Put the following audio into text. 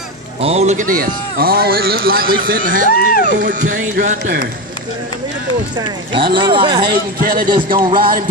Oh, look at this. Oh, it looked like we finna have a leaderboard change right there. Leaderboard change. That look like Hayden Kelly just gonna ride him.